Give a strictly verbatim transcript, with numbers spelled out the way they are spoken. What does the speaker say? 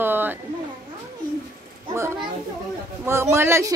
Melag.